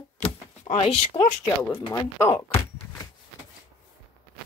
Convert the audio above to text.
I squashed you with my book.